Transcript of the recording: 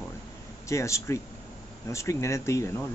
ခေါ်တယ်ကျဲက streak နော် streak နည်းနည်းသေးတယ်နော်။